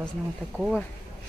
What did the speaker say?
Разного такого.